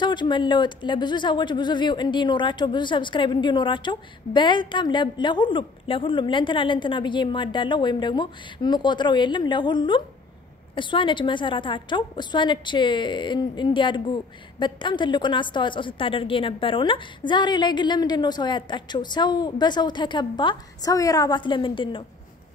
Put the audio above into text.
ሰዎች መለወጥ፣ ለብዙ ሰዎች ብዙ view እንዲኖራቸው፣ ብዙ subscribe እንዲኖራቸው በጣም ለሁሉም ለእንትና ለእንትና ብዬ የማዳለው ወይም ደግሞ የምቆጥረው የለም። ለሁሉም እሷ ነች መሰረታቸው፣ እሷ ነች እንዲያድጉ በጣም ትልቁን አስተዋጽኦ ስታደርግ የነበረው። እና ዛሬ ላይ ግን ለምንድን ነው ሰው ያጣችው? ሰው በሰው ተከባ ሰው የራባት ለምንድን ነው?